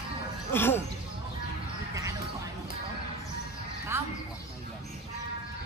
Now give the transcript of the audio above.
Không.